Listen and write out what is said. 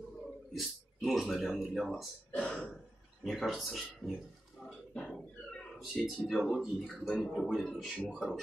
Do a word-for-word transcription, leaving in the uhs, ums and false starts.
И нужно ли оно для вас? Мне кажется, что нет. Все эти идеологии никогда не приводят ни к чему хорошему.